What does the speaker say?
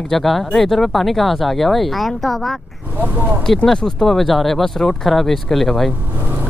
जगह है। अरे इधर पे पानी कहाँ से आ गया भाई? I am तो अबाक। कितना सुस्त पे जा रहे हैं, बस रोड खराब है इसके लिए भाई।